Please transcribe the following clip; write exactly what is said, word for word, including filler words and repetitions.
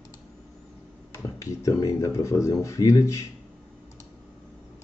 Aqui também dá para fazer um fillet.